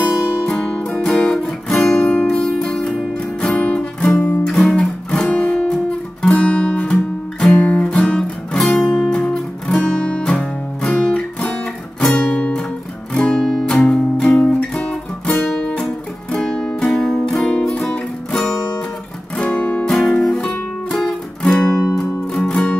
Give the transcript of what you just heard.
(no speech)